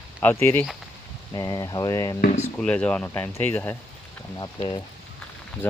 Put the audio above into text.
આવતી રહી ને હવે એમને સ્કૂલે જવાનો ટાઈમ થઈ જશે અને આપણે.